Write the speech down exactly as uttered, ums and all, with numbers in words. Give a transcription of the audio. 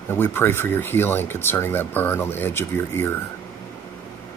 And we pray for your healing concerning that burn on the edge of your ear.